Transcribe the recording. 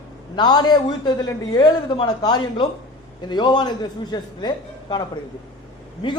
நானே உயிர்த்தெழுதல் என்று 7 விதமான காரியங்களும் இந்த யோவான் எழுதிய சுவிசேஷத்திலே காணப்படுகிறது. மிக.